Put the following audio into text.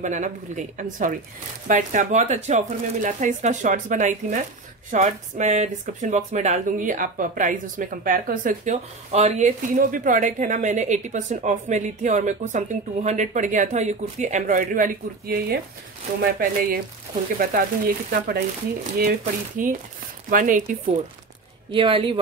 बनाना भूल गई, I am sorry. But बहुत अच्छे ऑफर में मिला था। इसका शॉर्ट्स बनाई थी मैं, शॉर्ट्स मैं डिस्क्रिप्शन बॉक्स में डाल दूंगी, आप प्राइस उसमें कंपेयर कर सकते हो। और ये तीनों भी प्रोडक्ट है ना, मैंने 80% ऑफ में ली थी और मेरे को समथिंग 200 पड़ गया था। ये कुर्ती एम्ब्रॉयडरी वाली कुर्ती है ये, तो मैं पहले ये खोल के बता दूं ये कितना पड़ी थी। ये पड़ी थी 184, ये वाली।